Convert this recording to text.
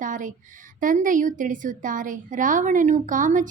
ತಂದೆಯು ತಿಳಿಸುತ್ತಾರೆ, ರಾವಣನು ಕಾಮ.